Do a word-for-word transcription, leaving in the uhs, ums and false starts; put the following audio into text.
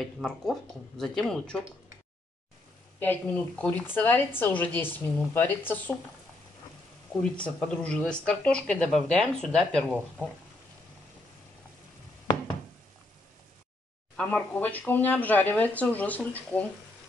Морковку, затем лучок. Пять минут курица варится, уже десять минут варится суп. Курица подружилась с картошкой, добавляем сюда перловку. А морковочка у меня обжаривается уже с лучком.